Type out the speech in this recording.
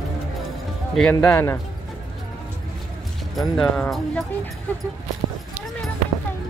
Gaganda na. Ganda. Ang laki na. Pero meron din tayo.